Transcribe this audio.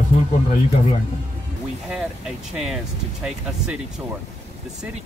Azul con rayitas blancas. We had a chance to take a city tour. The city